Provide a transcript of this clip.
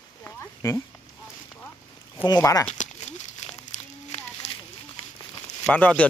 Ừ? Không có bán à? Bán bao tiền?